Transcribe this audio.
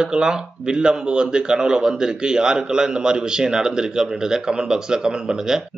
யாருக்கெல்லாம் வில்லம்பு வந்து கனவுல வந்திருக்கு, யாருக்கெல்லாம் இந்த மாதிரி விஷயம் நடந்திருக்கு அப்படின்றத கமெண்ட் பாக்ஸ்ல கமெண்ட் பண்ணுங்க.